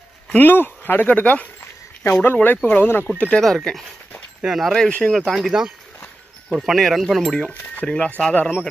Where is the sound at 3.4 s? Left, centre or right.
Centre.